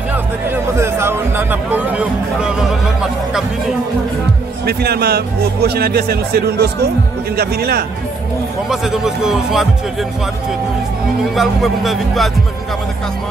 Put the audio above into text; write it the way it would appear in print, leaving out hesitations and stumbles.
Neglijans, parce que ça, on a corrigé pour l'autre match qui va venir. Mais finalement, le prochain adversaire, nous, c'est Don Bosco, pour qui nous venir là. Bon, moi, c'est Don Bosco, sont habitués, nous sommes habitués. Nous allons pour faire victoire dimanche, nous avons classement.